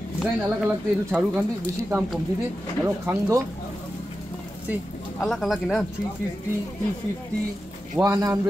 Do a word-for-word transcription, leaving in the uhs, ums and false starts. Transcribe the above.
Design alag alag te etu jharu khan bi bishi dam komti de aro khang do see alag alag ena three fifty, two fifty, one hundred.